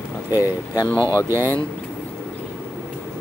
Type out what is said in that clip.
Okay, pan mode again.